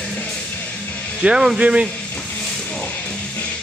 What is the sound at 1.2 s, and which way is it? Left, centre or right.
Speech, centre.